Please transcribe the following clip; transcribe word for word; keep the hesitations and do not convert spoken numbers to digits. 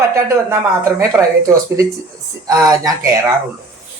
പറ്റാണ്ട് വന്നാൽ മാത്രമേ പ്രൈവറ്റ് ഹോസ്പിറ്റലിൽ ഞാൻ കയറാറുള്ളൂ.